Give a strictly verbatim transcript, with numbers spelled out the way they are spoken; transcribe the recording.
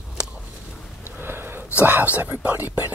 So how's everybody been?